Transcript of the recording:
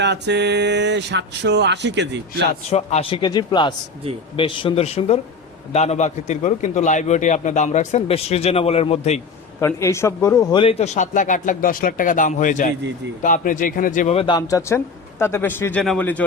আছে 780 KG plus। 780 KG plus. জি। বেশ সুন্দর সুন্দর দানব আকৃতির গরু, কিন্তু লাইভ ওয়েটে আপনার দাম রাখছেন বেশ রিজনেবলের মধ্যেই, কারণ এইসব গরু হলেই তো 7 লাখ, 8 লাখ, 10 লাখ টাকা দাম হয়ে যায়। জি জি জি। তো আপনি যেখানে যেভাবে দাম চাচ্ছেন তাতে বেশ রিজনেবলই।